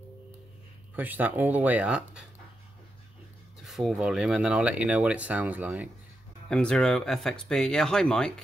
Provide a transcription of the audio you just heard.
Push that all the way up to full volume, and then I'll let you know what it sounds like. M0FXB. Yeah, hi Mike.